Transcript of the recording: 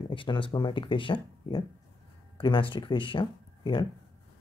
External spermatic fascia here, cremasteric fascia here.